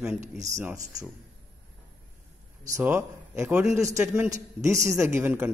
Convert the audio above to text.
Is not true. So according to statement, this is the given condition.